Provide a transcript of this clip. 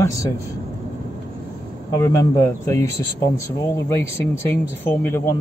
Massive. I remember they used to sponsor all the racing teams, the Formula One.